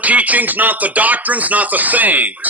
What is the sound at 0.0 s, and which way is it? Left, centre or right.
Speech, right.